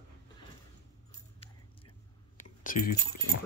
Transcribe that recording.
Sí.